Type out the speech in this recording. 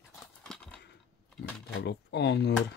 Medal of Honor.